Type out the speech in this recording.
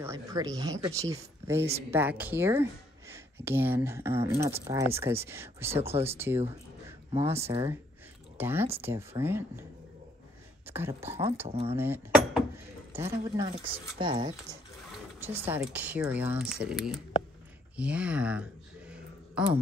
Really pretty handkerchief vase back here. Again, I'm not surprised because we're so close to Mosser. That's different. It's got a pontil on it. That I would not expect. Just out of curiosity. Yeah. Oh.